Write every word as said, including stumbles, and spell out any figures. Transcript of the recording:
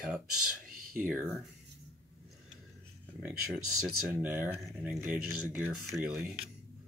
Cups here. Make sure it sits in there and engages the gear freely.